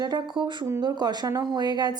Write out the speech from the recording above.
মশলাটা খুব সুন্দর কষানো হয়ে গেছে।